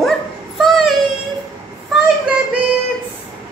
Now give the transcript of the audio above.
5. 5 rabbits.